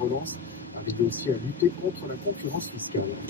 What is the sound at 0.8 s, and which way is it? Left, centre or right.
Speech, left.